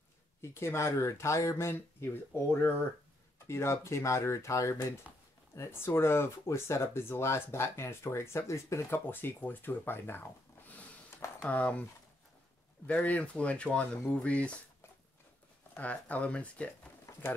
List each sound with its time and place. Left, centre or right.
0.4 s speech: left
5.1 s speech: right
5.7 s speech: left
8.9 s speech: left
11.4 s speech: left
12.8 s speech: left
15.7 s speech: left